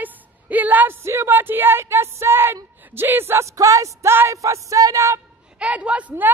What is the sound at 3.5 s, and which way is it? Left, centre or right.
Music, right.